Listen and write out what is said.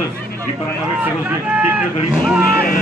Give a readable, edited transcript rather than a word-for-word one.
Vypadá na lehce rozběh, pěkně.